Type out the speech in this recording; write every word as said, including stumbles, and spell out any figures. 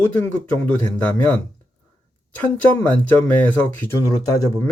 등급 정도 된다면 천 점 만점에서 기준으로 따져보면.